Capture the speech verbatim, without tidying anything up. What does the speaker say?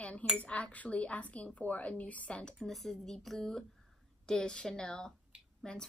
And he was actually asking for a new scent, and this is the Bleu de Chanel Men's.